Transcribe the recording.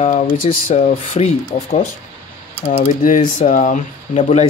which is free, of course, with this Nebulai